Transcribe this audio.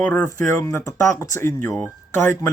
Horror film na tatakot sa inyo kahit.